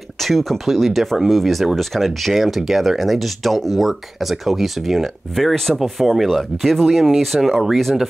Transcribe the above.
Two completely different movies that were just kind of jammed together and they just don't work as a cohesive unit. Very simple formula. Give Liam Neeson a reason to